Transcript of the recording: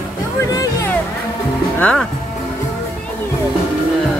Ha?